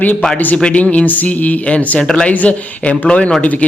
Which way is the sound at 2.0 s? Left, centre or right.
Centre.